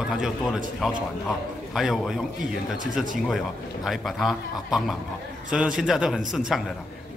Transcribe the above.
他就多了几条船哈，还有我用议员的建设经费哦来把它帮忙哈，所以说现在都很顺畅的啦。